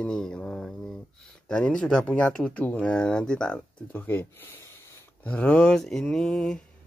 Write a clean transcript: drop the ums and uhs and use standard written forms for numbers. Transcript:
Ini. Nah, ini. Dan ini sudah punya cucu. Nah, nanti tak tuduhke. Terus ini.